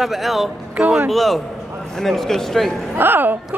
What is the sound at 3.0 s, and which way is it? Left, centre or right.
Speech, right.